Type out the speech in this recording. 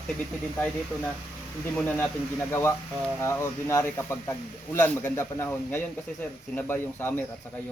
Activity din tayo dito na hindi muna natin ginagawa. Ordinary kapag tag-ulan, maganda panahon. Ngayon kasi sir, sinabay yung summer at saka yung